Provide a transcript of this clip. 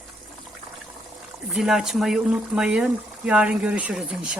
Zil açmayı unutmayın. Yarın görüşürüz inşallah.